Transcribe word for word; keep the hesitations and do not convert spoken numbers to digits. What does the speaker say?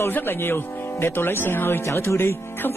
Rất là nhiều. Để tôi lấy xe hơi chở Thư đi. Không.